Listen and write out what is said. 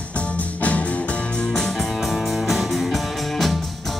(no speech)